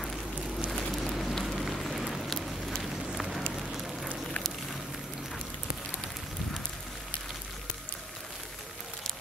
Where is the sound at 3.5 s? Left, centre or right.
Centre.